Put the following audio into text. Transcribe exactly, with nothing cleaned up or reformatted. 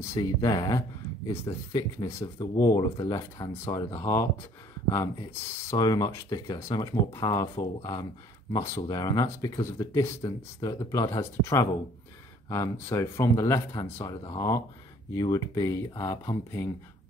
See there is the thickness of the wall of the left-hand side of the heart. Um, it's so much thicker, so much more powerful um, muscle there, and that's because of the distance that the blood has to travel. Um, so from the left-hand side of the heart, you would be uh, pumping